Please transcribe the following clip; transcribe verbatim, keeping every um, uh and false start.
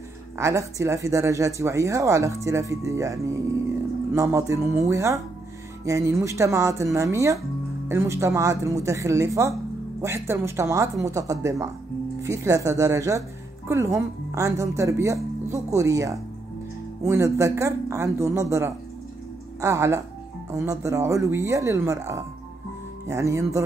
على اختلاف درجات وعيها وعلى اختلاف يعني نمط نموها. يعني المجتمعات النامية، المجتمعات المتخلفة، وحتى المجتمعات المتقدمة، في ثلاثة درجات كلهم عندهم تربية ذكورية، وين الذكر عنده نظرة أعلى أو نظرة علوية للمرأة، يعني ينظر.